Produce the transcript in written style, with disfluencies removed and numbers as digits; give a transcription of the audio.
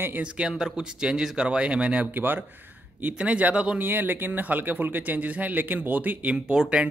इसके अंदर कुछ चेंजेस करवाए हैं मैंने अब की बार, इतने ज़्यादा तो नहीं है लेकिन हल्के फुल्के चेंजेस हैं, लेकिन बहुत ही इंपॉर्टेंट।